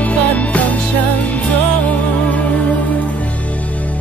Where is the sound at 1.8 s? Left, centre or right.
Left.